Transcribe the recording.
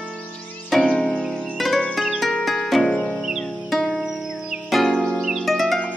(no speech)